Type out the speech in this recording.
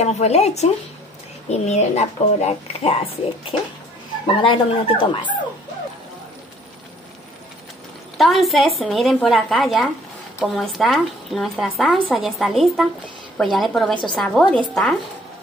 Fue leche. Y mírenla por acá, así es que vamos a darle 2 minutitos más. Entonces, miren por acá ya cómo está nuestra salsa, ya está lista. Pues ya le probé su sabor y está.